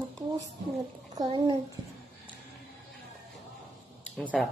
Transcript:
Tapos, kanan. Ang sarap.